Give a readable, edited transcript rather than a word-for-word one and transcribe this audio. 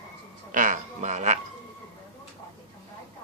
มาละ